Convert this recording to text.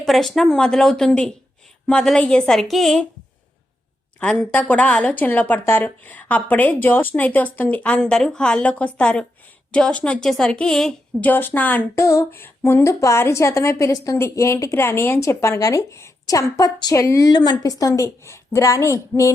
ప్రశ్న మొదలవుతుంది. మొదలయ్యేసరికి అంతా కూడా ఆలోచనలో పడతారు. అప్పుడే జ్యోత్స్న అయితే వస్తుంది. అందరూ హాల్లోకి వస్తారు. జ్యోత్స్న వచ్చేసరికి జ్యోత్స్న అంటూ ముందు పారిజాతమే పిలుస్తుంది. ఏంటి గ్రాని అని చెప్పాను కానీ చంప చెల్లు అనిపిస్తుంది. గ్రాని, నేను